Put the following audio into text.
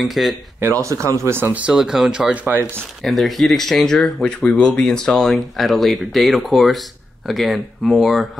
Kit. It also comes with some silicone charge pipes and their heat exchanger, which we will be installing at a later date, of course. Again, more.